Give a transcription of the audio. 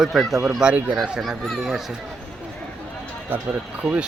ওই পাশে আবার বাড়ি ঘর আছে না, বিল্ডিং আছে। তারপরে খুবই।